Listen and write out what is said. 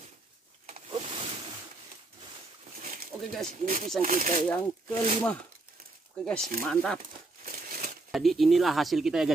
Oke guys, ini pisang kita yang kelima. Oke guys, mantap. Jadi inilah hasil kita ya guys.